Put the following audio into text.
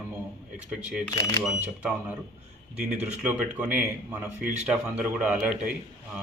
మనము ఎక్స్పెక్ట్ చేయొచ్చు అని వాళ్ళు చెప్తా ఉన్నారు. దీన్ని దృష్టిలో పెట్టుకొని మన ఫీల్డ్ స్టాఫ్ అందరూ కూడా అలర్ట్ అయ్యి.